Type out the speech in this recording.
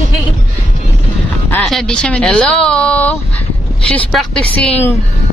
Ah, Siya, di siya Hello! She's practicing.